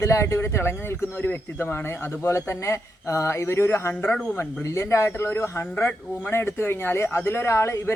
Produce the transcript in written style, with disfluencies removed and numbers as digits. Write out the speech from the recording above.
ായിട്ട് ഇവർ തിളങ്ങി നിൽക്കുന്ന ഒരു വ്യക്തിത്വമാണ്. അതുപോലെ തന്നെ ഇവരൊരു 100 വുമൺ, ബ്രില്യന്റ് ആയിട്ടുള്ള ഒരു 100 വുമണെ എടുത്തു കഴിഞ്ഞാൽ അതിലൊരാൾ.